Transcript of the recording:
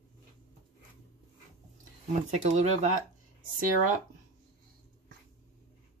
I'm going to take a little bit of that syrup.